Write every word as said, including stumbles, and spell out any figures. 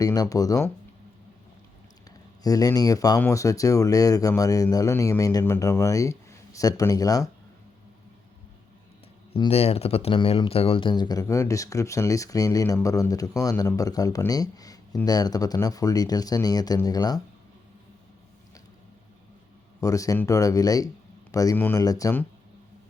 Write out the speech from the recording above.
போதும். இதிலே நீங்கள் ஃபார்ம் ஹவுஸ் வச்சு உள்ளே இருக்க மாதிரி இருந்தாலும் நீங்கள் மெயின்டைன் பண்ணுற மாதிரி செட் பண்ணிக்கலாம். இந்த இடத்த பற்றின மேலும் தகவல் தெரிஞ்சுக்கிறதுக்கு டிஸ்கிரிப்ஷன்லேயும் ஸ்க்ரீன்லேயும் நம்பர் வந்துட்டுருக்கும். அந்த நம்பர் கால் பண்ணி இந்த இடத்த பற்றின ஃபுல் டீட்டெயில்ஸை நீங்கள் தெரிஞ்சுக்கலாம். ஒரு சென்ட்டோட விலை பதிமூணு லட்சம்.